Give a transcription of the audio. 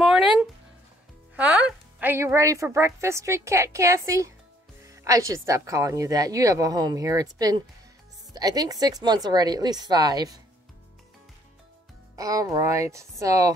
Morning? Huh? Are you ready for breakfast, Street Cat Cassie? I should stop calling you that. You have a home here. It's been, I think, 6 months already, at least 5. All right, so.